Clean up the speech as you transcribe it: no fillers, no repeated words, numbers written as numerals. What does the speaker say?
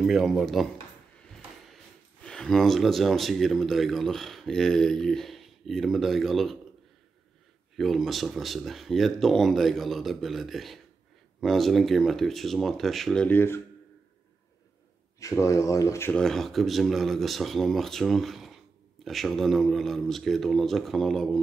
Yanvardan mənzilə cəmisi 20 dəqiqəlik, 20 dəqiqəlik yol məsafəsidir. 7-10 dəqiqəlik də belə deyək. Mənzilin qiyməti 300 manat təşkil eləyir. Kirayə, aylıq kirayə haqqı bizimlə əlaqə saxlamaq üçün aşağıda nömrələrimiz qeyd olunacaq. Kanala abunə.